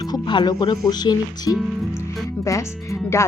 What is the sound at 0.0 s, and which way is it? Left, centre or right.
Speech, left.